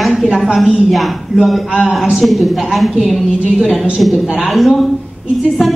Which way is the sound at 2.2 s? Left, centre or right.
Centre.